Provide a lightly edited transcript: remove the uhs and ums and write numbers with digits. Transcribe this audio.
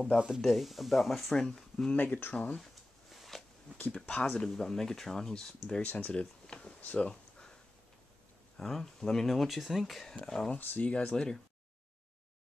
About the day, about my friend Megatron. Keep it positive about Megatron. He's very sensitive. So, I don't know. Let me know what you think. I'll see you guys later.